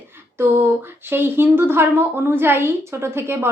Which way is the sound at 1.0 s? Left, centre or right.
Right.